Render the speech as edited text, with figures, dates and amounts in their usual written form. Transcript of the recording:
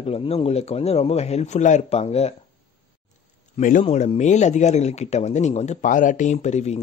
வந்து உங்களுக்கு வந்து ரொம்ப ஹெல்ப்ஃபுல்லாக இருப்பாங்க. மேலும் உங்களோட மேல் அதிகாரிகள்கிட்ட வந்து நீங்கள் வந்து பாராட்டையும் பெறுவீங்க.